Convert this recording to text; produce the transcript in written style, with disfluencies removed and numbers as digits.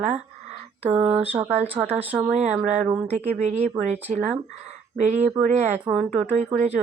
তো সকাল 6টার সময় আমরা রুম থেকে বেরিয়ে পড়েছিলাম। বেরিয়ে পড়ে এখন টোটোয় করে।